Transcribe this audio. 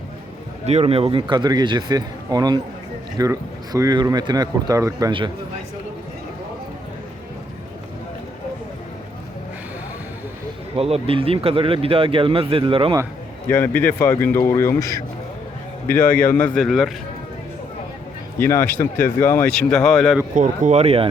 Diyorum ya, bugün Kadir Gecesi. Onun suyu hürmetine kurtardık bence. Vallahi bildiğim kadarıyla bir daha gelmez dediler ama yani bir defa günde uğruyormuş. Bir daha gelmez dediler. Yine açtım tezgahı ama içimde hala bir korku var yani.